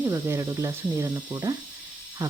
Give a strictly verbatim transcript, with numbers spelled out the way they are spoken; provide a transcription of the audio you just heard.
ಇವಾಗ ಎರಡು ಗ್ಲಾಸು ನೀರನ್ನು ಕೂಡ.